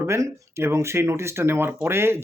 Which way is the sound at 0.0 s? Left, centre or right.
Right.